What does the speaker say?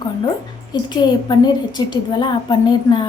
ಇದಕ್ಕೆ ಪನ್ನೀರ್ ಹೆಚ್ಚಿಟ್ಟಿದ್ವಲ್ಲ, ಆ ಪನ್ನೀರನ್ನ.